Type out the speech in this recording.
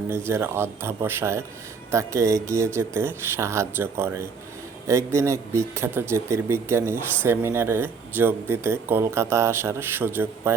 নিজের অধ্যবসায় তাকে এগিয়ে যেতে সাহায্য করে। একদিন এক বিখ্যাত জ্যোতির্বিজ্ঞানী সেমিনারে যোগ দিতে কলকাতা আসার সুযোগ পায়।